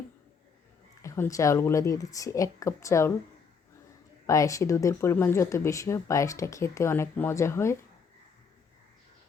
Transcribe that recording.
এখন চাউলগুলো দিয়ে দিচ্ছি, 1 কাপ চাউল। পায়েসে দুধের পরিমাণ যত বেশি হয় পায়েসটা খেতে অনেক মজা হয়।